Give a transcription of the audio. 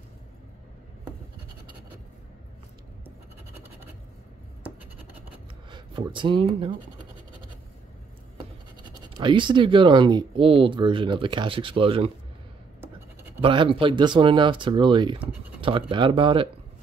14, nope. I used to do good on the old version of the Cash Explosion, but I haven't played this one enough to really talk bad about it.